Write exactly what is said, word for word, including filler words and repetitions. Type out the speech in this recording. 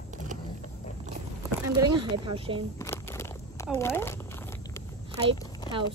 I'm getting a Hype House chain. A what? Hype House.